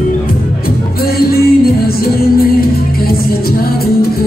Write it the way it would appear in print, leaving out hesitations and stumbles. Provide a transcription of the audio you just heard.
पहली नजर में कैसा जादू।